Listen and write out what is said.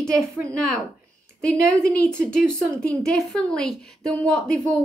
Different now. They know they need to do something differently than what they've